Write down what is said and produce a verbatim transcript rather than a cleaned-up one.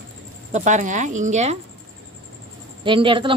இப்போ பாருங்கள், இங்கே ரெண்டு இடத்துல.